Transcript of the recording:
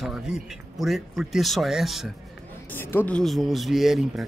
Sala VIP, por ter só essa, se todos os voos vierem para